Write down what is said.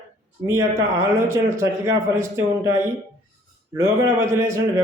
మీ యొక్క ఆలోచనలు చక్కగా ఫలిస్తూ ఉంటాయి. లోగడ వదిలేసిన.